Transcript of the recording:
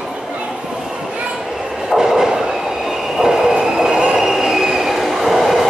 (no speech)